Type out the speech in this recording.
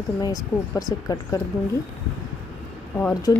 तो मैं इसको ऊपर से कट कर दूँगी। और जो